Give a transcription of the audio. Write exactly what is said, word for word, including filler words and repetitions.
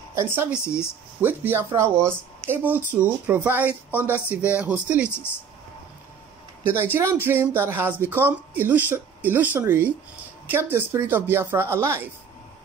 And services which Biafra was able to provide under severe hostilities. The Nigerian dream that has become illusion- illusory kept the spirit of Biafra alive.